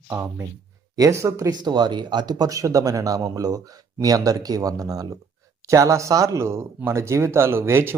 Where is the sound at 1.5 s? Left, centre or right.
Right.